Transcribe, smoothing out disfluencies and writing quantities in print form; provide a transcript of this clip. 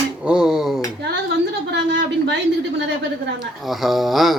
ஓ. யாராவது வந்துட போறாங்க அப்படின்னு பயந்துகிட்டு இப்ப நிறைய பேர் இருக்கிறாங்க. ஆஹா.